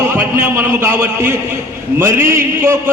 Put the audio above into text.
పడినా మనము కాబట్టి మరీ ఇంకో.